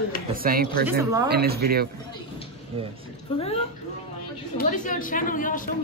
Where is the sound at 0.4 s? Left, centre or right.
Right.